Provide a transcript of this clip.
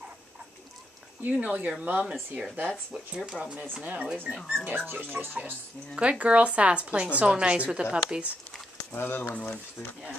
You know your mom is here. That's what your problem is now, isn't it? Oh, yes, yes, yes, yes. Yeah. Good girl, Sass, playing so nice with the puppies. My little one went to sleep. Yeah.